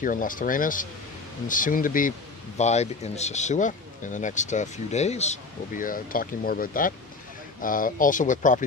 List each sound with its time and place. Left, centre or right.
0.0 s speech: left